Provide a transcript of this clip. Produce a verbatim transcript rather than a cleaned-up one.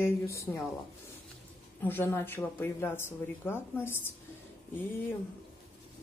Я ее сняла. Уже начала появляться варигатность, и